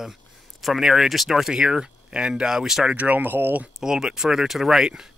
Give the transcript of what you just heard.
from an area just north of here, and we started drilling the hole a little bit further to the right.